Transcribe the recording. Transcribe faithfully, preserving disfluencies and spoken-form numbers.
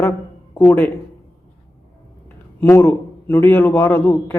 ಕೂಡೆ. ಮೂರು. ನುಡಿಯಲು ಬಾರದು.